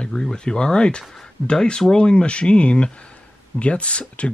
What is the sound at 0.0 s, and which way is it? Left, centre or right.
Speech, centre.